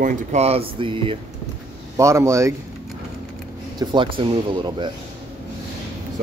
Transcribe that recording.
Going to cause the bottom leg to flex and move a little bit. So.